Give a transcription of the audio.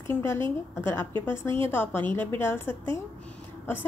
Cream डालेंगे। अगर आपके पास नहीं है तो आप वनीला भी डाल सकते हैं। और।